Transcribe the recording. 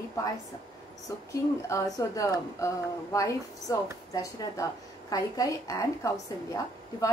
Payasam. So the wives of Dasharatha, Kaikai and Kausalya,